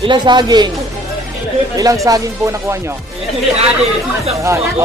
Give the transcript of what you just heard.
Ilang saging? Ilang saging po nakuha nyo?